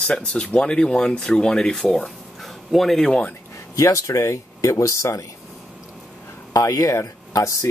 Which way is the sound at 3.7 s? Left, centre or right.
Left.